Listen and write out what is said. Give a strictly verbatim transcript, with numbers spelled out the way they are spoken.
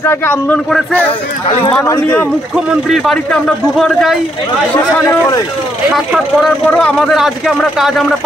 জায়গায় আন্দোলন করেছে। মাননীয় মুখ্যমন্ত্রীর বাড়িতে আমরা দুবার যাই, সেখানেও সাক্ষাৎ করার পরও আমাদের আজকে আমরা কাজ আমরা।